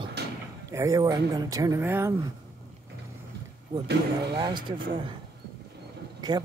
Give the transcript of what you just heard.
Area where I'm going to turn around will be the last of the Camp.